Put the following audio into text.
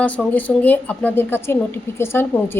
সঙ্গে সঙ্গে আপনাদের কাছে নোটিফিকেশান পৌঁছে।